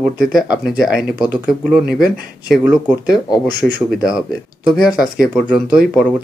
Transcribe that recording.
পরবর্তীতে আপনি যে আইনি পদক্ষেপগুলো নেবেন সেগুলো করতে অবশ্যই সুবিধা হবে। তো ভিউয়ার্স, আজকে এ পর্যন্তই। পরবর্তী।